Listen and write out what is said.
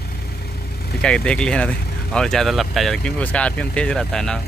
ठीक है, देख लिया ना और ज़्यादा लपटा जाता, क्योंकि उसका RPM तेज़ रहता है ना।